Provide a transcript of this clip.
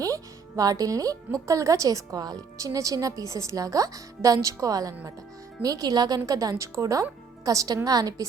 వాటిల్ని ముక్కలుగా చేసుకోవాలి, చిన్న చిన్న పీసెస్ లాగా దంచుకోవాలన్నమాట. మీకు ఇలా కనుక దంచుకోవడం కష్టంగా అనిపిస్తే.